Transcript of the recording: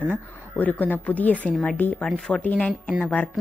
ഒരുക്കുന്ന പുതിയ cinema D149 എന്ന വർക്കിംഗ്.